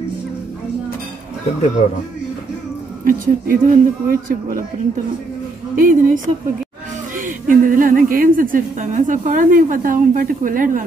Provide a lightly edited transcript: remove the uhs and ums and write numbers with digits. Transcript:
எப்படி போடும்? அச்சோ, இது வந்து போயிடுச்சு போல பிரிண்ட்லாம். ஏய், இது நைஸாக இப்போ இந்த இதில் வந்து கேம்ஸ் வச்சுருப்பாங்க. ஸோ குழந்தைங்க பார்த்தா அவங்க பாட்டுக்கு விளையாடுவாங்க.